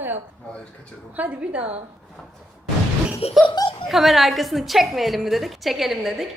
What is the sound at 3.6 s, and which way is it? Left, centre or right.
Speech, left.